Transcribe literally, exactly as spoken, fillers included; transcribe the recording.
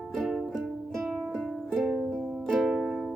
(no speech)